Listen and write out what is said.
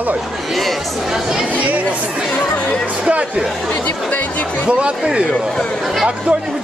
Володь? Есть. Кстати, Иди подойди. Золотые. А кто-нибудь